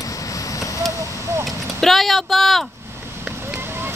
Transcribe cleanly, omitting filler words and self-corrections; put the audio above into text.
Bra jobba!